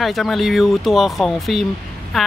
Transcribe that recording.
จะมารีวิวตัวของฟิล์ม